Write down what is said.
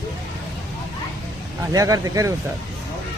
હા, લે કરતી કર્યું સર.